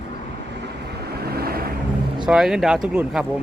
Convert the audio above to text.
ซอยเงินดาวทุกรุ่นครับผม